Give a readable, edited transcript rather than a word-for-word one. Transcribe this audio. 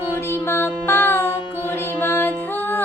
করিমা পা করিমা ধা।